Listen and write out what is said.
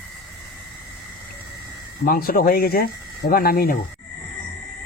মাংসটা হয়ে গেছে, এবার নামিয়ে নেব।